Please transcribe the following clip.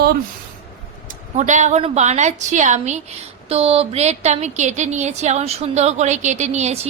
ওটা এখন বানাচ্ছি আমি। তো ব্রেডটা আমি কেটে নিয়েছি, এখন সুন্দর করে কেটে নিয়েছি।